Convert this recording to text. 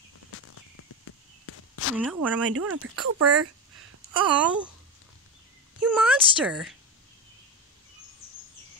I know, what am I doing up here? Cooper! Oh! You monster!